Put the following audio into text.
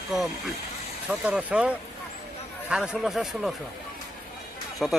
কম 1700, 1650, 1600।